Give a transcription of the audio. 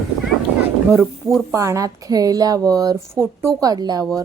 भरपूर पाण्यात खेळल्यावर, फोटो काढल्यावर.